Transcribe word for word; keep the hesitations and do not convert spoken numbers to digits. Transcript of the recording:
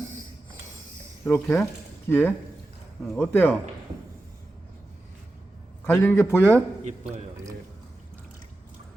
이렇게 뒤에 어, 어때요? 갈리는 게 보여요? 예뻐요. 예.